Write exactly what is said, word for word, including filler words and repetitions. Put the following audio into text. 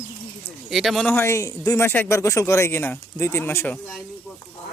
এটা মনে হয় দুই মাসে একবার গোসল করাই কিনা, দুই তিন মাসও।